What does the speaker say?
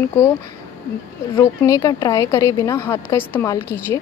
को रोकने का ट्राई करे बिना हाथ का इस्तेमाल कीजिए।